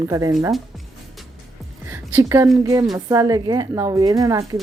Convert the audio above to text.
ಕಡೆಯಿಂದ. ಚಿಕನ್ಗೆ ಮಸಾಲೆಗೆ ನಾವು ಏನೇನು ಹಾಕಿದ್ವಿ.